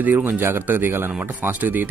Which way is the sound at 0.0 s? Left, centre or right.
Right.